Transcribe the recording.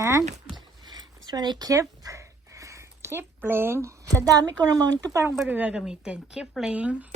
And this one I keep. Kipling. Sa dami ko naman ito, parang ba gagamitin? Kipling.